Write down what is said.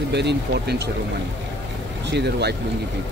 Very important ceremony. See the white lungi people.